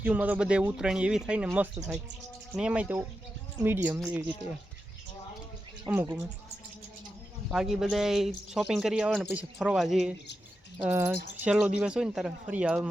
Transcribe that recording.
ક્યુમાં તો બધે ઉત્તરાયણ એવી થાય ને મસ્ત થાય, અને એમાંય તો મીડિયમ એવી રીતે અમુક અમુક. બાકી બધા શોપિંગ કરી આવે ને પછી ફરવા જઈએ. છેલ્લો દિવસ હોય ને ત્યારે ફરી આવે.